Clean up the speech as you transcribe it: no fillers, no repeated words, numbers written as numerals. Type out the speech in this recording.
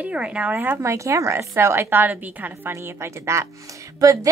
Right now, and I have my camera, so I thought it'd be kind of funny if I did that. But